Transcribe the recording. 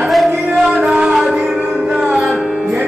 அடக்கியானாதிருந்தான்.